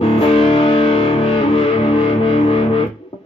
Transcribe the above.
(no speech)